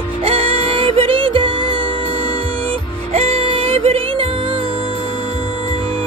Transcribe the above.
Every day, every night.